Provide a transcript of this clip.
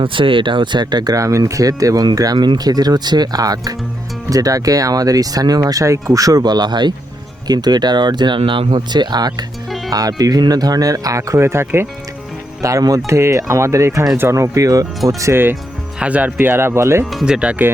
এটা হচ্ছে একটা গ্রামীণ ক্ষেত এবং গ্রামীণ ক্ষেতের হচ্ছে আখ, যেটাকে আমাদের স্থানীয় ভাষায় কুসর বলা হয়, কিন্তু এটার অরিজিনাল নাম হচ্ছে আখ। আর বিভিন্ন ধরনের আখ হয়ে থাকে, তার মধ্যে আমাদের এখানে জনপ্রিয় হচ্ছে হাজার পেয়ারা বলে যেটাকে।